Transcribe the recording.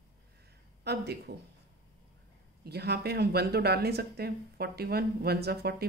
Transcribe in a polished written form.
अब देखो यहाँ पे हम 1 तो डाल नहीं सकते हैं, 41 1 ज़ा 40।